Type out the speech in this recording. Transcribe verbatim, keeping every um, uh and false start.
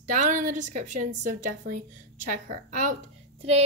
Down in the description, so definitely check her out. Today